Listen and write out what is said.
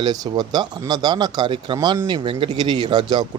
Palace వద్ద అన్నదాన కార్యక్రమాన్ని వెంకటగిరి రాజా.